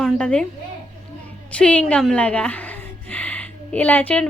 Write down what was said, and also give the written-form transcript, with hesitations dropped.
ఉంటుంది, chewing gum లాగా. ఇలా చూడండి.